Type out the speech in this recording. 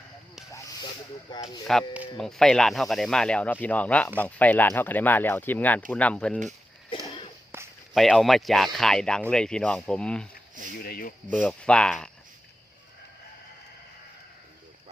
ตามฤดูกาล ครับ บั้งไฟล้านเฮาก็ได้มาแล้วเนาะพี่น้องเนาะ บั้งไฟล้านเฮาก็ได้มาแล้ว ทีมงานผู้นำเพิ่นไปเอามาจากค่ายดังเลยพี่น้องผม ได้อยู่ ได้อยู่ เบิกฟ้า